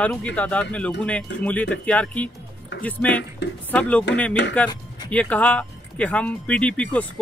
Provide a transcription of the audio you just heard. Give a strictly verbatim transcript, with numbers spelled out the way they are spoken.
हज़ारों की तादाद में लोगों ने शमूलियत अख्तियार की, जिसमें सब लोगों ने मिलकर ये कहा कि हम P D P को।